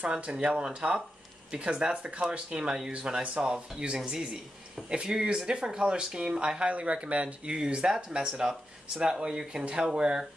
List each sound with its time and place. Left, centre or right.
0.2 s speech: right
7.5 s speech: right